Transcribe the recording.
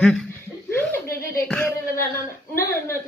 Dede kere nah, nah, nah.